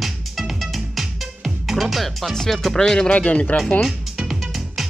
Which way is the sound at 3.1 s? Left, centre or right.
Left.